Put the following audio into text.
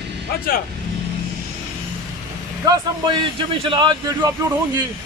अच्छा कासम भाई, जब इंशाल्लाह आज वीडियो अपलोड होंगी।